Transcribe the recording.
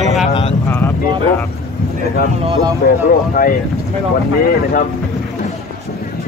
ครับ มีทุกข์นะครับทุกโศกโรคภัยวันนี้นะครับ